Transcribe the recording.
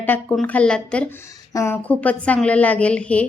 टाकून खाल्लात तर खूपच चांगलं लागेल हे.